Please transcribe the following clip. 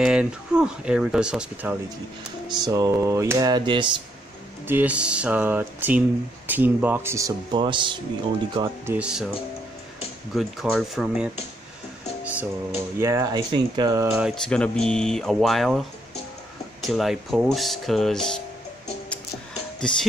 And whew, Erica's Hospitality. So yeah, this tin box is a bust. We only got this good card from it. So yeah, I think it's gonna be a while till I post, because this